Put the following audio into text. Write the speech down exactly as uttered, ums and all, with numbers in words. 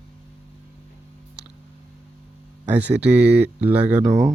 ICT লাগানো।